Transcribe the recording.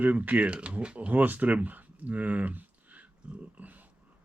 Черенки гострим.